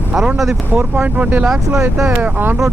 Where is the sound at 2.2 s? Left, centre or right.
Right.